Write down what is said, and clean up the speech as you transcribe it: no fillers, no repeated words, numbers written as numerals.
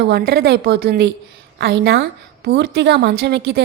ఒంటరిదైపోతుంది. అయినా పూర్తిగా మంచం ఎక్కితే.